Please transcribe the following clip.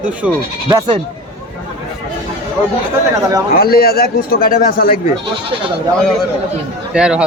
200। বেচেন। আমার লিয়া যায় কুস্তো কাটে বেচা লাগবে। 13।